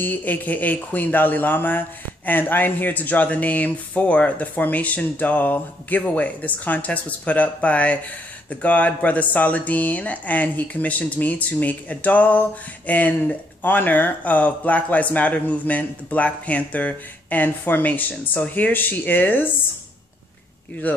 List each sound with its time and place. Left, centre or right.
0.0 s speech: left